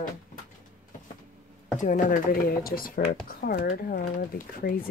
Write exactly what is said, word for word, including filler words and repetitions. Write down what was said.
Do another video just for a card. Oh, that'd be crazy.